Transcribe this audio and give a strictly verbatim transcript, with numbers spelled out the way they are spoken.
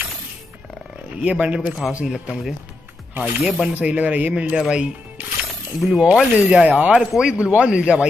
ये बंडल कोई खास नहीं लगता मुझे। हाँ ये बंडल सही लग रहा है, ये मिल जाए भाई, ग्लूवॉल मिल जाए यार, कोई ग्लूवॉल मिल जाए भाई।